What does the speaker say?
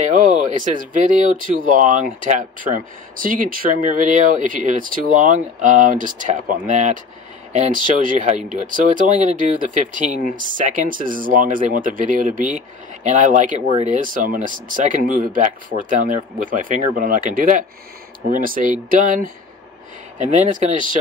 Oh, it says video too long, tap trim. So you can trim your video if it's too long. Just tap on that, and it shows you how you can do it. So it's only going to do the 15 seconds is as long as they want the video to be, and I like it where it is, so I can move it back and forth down there with my finger, but I'm not going to do that. We're going to say done, and then it's going to show.